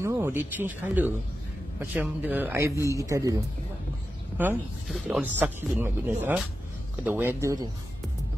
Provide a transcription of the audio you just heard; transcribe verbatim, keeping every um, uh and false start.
No, they change colour. Macam the ivy kita ada tu. Huh? Look at all the succulent, my goodness. Huh? Look at the weather dia.